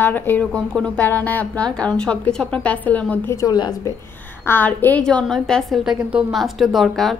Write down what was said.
আর এরকম কোনো প্যারা নাই আপনার, কারণ সব কিছু আপনার প্যাসেলের মধ্যেই চলে আসবে। আর এই জন্যই প্যাসেলটা কিন্তু মাস্ট দরকার।